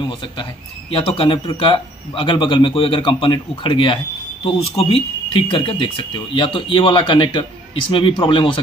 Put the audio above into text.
हो सकता है, या तो कनेक्टर का अगल बगल में कोई अगर कंपोनेंट उखड़ गया है तो उसको भी ठीक करके देख सकते हो, या तो ये वाला कनेक्टर इसमें भी प्रॉब्लम हो सकता।